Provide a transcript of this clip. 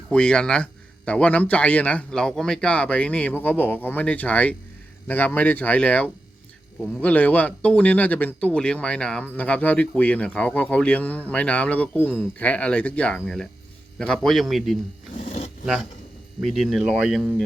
คุยกันนะ แต่ว่าน้ำใจอะนะเราก็ไม่กล้าไปนี่เพราะเขาบอกว่าเขาไม่ได้ใช้ นะครับ ไม่ได้ใช้แล้ว ผมก็เลยว่าตู้นี้น่าจะเป็นตู้เลี้ยงไม้น้ำนะครับเท่าที่คุยกันเนี่ยเขาเลี้ยงไม้น้ำแล้วก็กุ้งแคะอะไรทุกอย่างเนี่ยแหละนะครับ เพราะยังมีดิน นะ มีดินเนี่ยลอยยัง